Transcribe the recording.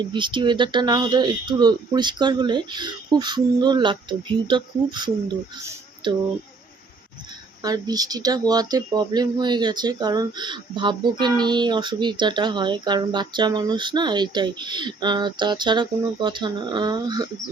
বৃষ্টি ওয়েদারটা না হলে, একটু পরিষ্কার হলে খুব সুন্দর লাগতো, ভিউটা খুব সুন্দর। তো আর বৃষ্টিটা হওয়াতে প্রবলেম হয়ে গেছে, কারণ ভাব্যকে নিয়ে অসুবিধাটা হয়, কারণ বাচ্চা মানুষ না, এটাই। তাছাড়া কোনো কথা না।